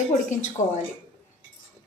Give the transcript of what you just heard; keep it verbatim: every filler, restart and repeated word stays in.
ఉడికించుకోవాలి.